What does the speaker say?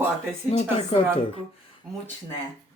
Зараз так ото. зранку. Мучне.